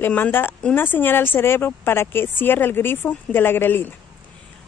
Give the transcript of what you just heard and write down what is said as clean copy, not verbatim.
Le manda una señal al cerebro para que cierre el grifo de la grelina.